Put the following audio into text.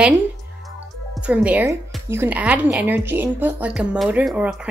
Then, from there, you can add an energy input like a motor or a crank.